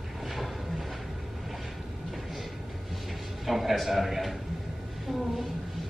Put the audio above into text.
Don't pass out again. Oh.